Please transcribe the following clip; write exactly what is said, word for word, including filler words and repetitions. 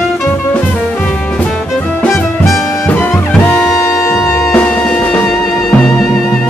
(no speech)